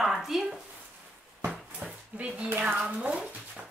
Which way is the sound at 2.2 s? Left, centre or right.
Right.